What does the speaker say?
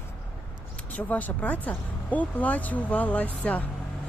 Щоб ваша праця оплачувалася.